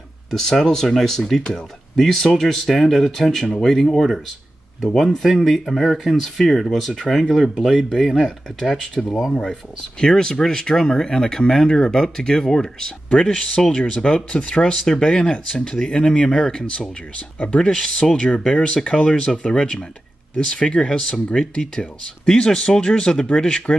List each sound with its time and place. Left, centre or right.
0.3 s speech: centre
4.9 s speech: centre
9.3 s speech: centre